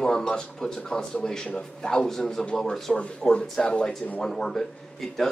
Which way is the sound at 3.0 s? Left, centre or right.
Left.